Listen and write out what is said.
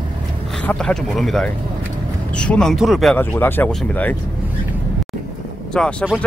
하나도 할 줄 모릅니다. 순 엉투를 빼가지고 낚시하고 있습니다. 자, 세 번째.